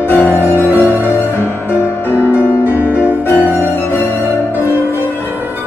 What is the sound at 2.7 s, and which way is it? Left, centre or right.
Music, right.